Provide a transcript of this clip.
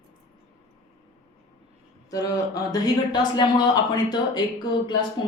तर दही घट्ट असल्यामुळं आपण इथं एक ग्लास.